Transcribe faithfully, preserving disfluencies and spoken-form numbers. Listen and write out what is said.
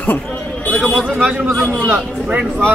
ಅದಕ್ಕೆ ಮೊಸರು ಮ್ಯಾಜಿನ್ ಮೊಸರು.